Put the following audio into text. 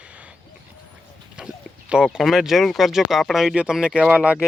તો કોમેન્ટ જરૂર કરજો કે આપણા વિડીયો તમને કેવા લાગે.